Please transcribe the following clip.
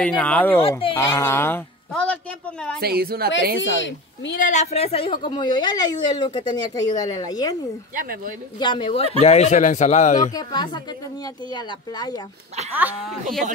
Peinado. Ajá. Todo el tiempo me baño. Se hizo una trenza. Sí. Mira la fresa, dijo, como yo ya le ayudé lo que tenía que ayudarle a la Jenny. Ya me voy. Ya me voy. Ya hice la ensalada. Lo que pasa es que tenía que ir a la playa.